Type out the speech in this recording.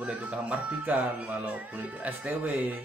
Itu Kamardikan, walaupun itu STW.